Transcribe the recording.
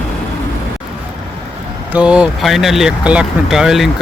તો ફાઇનલી 1 કલાકનું ટ્રાવેલિંગ.